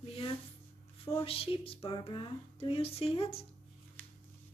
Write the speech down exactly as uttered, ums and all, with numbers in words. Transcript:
We have four sheep, Barbara. Do you see it?